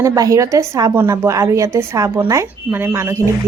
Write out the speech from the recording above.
মানে বাহিৰতে চাহ বনাব আৰু ইয়াতে চাহ বনাই মানে মানুহখিনিক।